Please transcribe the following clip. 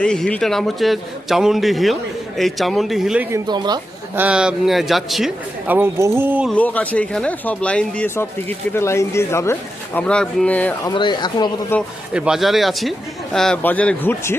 এই হিলটার নাম হচ্ছে চামুন্ডি হিল। এই চামুন্ডি হিলেই কিন্তু আমরা যাচ্ছি এবং বহু লোক আছে এখানে, সব লাইন দিয়ে, সব টিকিট কেটে লাইন দিয়ে যাবে। আমরা এখন আপাতত এই বাজারে আছি, বাজারে ঘুরছি।